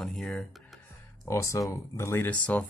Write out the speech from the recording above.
Here. Also, the latest software.